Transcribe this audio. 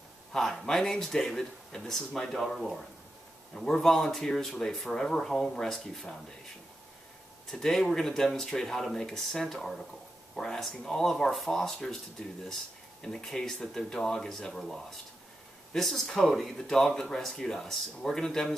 Hi, my name's David, and this is my daughter Lauren, and we're volunteers with a Furever Home Rescue Foundation. Today we're going to demonstrate how to make a scent article. We're asking all of our fosters to do this in the case that their dog is ever lost. This is Cody, the dog that rescued us, and we're going to demonstrate.